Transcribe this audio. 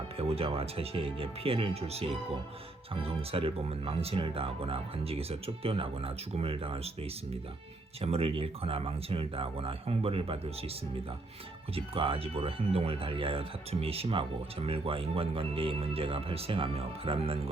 배우자와 자식에게 피해를 줄 수 있고 장성살을 보면 망신을 당하거나 관직에서 쫓겨나거나 죽음을 당할 수도 있습니다. 재물을 잃거나 망신을 당하거나 형벌을 받을 수 있습니다. 고집과 아집으로 행동을 달리하여 다툼이 심하고 재물과 인간관계의 문제가 발생하며 바람난